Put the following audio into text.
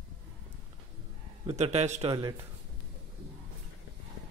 with attached toilet.